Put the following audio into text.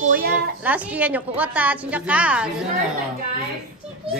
Last year nyuam qhuav ua tas tsis nco qab.